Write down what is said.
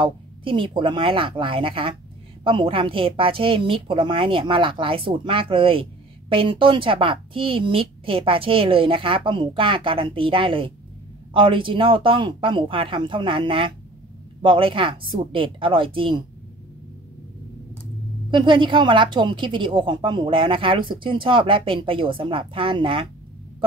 ที่มีผลไม้หลากหลายนะคะป้าหมูทำเทปาเช่ mix ผลไม้เนี่ยมาหลากหลายสูตรมากเลย เป็นต้นฉบับที่ mix เทปาเช่เลยนะคะป้าหมูกล้าการันตีได้เลย original ต้องป้าหมูพาทำเท่านั้นนะ บอกเลยค่ะ สูตรเด็ดอร่อยจริง เพื่อนๆที่เข้ามารับชมคลิปวิดีโอของป้าหมูแล้วนะคะ รู้สึกชื่นชอบและเป็นประโยชน์สำหรับท่านนะ